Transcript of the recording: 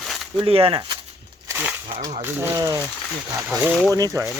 ทุเรียนอ่ะ เนี่ยขาต้องหาตรงนี้ เออ เนี่ยขา โอ้โหนี่สวย